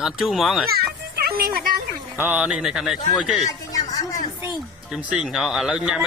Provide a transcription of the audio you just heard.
អត់ជូរហ្មងហ៎ ខាងនេះម្ដងខាង អូនេះខាងនេះឈ្មោះគេ ញ៉ាំអស់ស៊ីង គឹមស៊ីងឥឡូវញ៉ាំ។